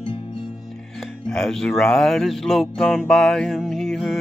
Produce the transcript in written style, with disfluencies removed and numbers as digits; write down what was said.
As the riders loped on by him, he heard.